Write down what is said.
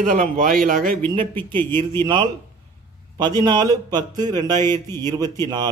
இணையதளம் வாயிலாக விண்ணப்பிக்க இறுதி நாள் 14/10/2024.